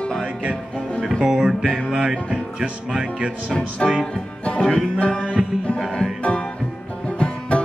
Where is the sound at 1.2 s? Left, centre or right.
Centre.